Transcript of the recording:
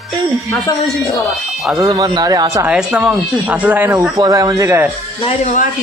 असं म्हणशील तू बाबा. असंच म्हण. अरे, असं आहेच ना मग, असंच आहे ना. उपवास आहे म्हणजे काय? नाही रे बाबा.